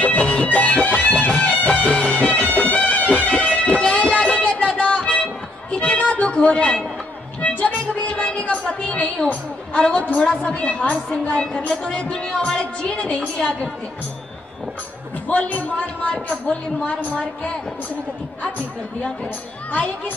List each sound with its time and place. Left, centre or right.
0.0 s music: left
8.5 s a sound: left
9.8 s a woman's voice: left
15.2 s a woman's voice: left